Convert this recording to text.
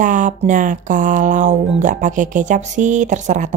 Nah, kalau nggak pakai kecap sih terserah.